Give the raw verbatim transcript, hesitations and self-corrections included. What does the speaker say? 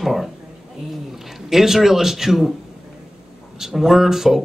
Israel is too word focused.